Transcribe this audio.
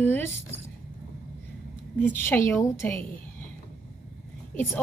Used this chayote. It's